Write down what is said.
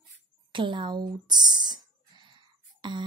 clouds.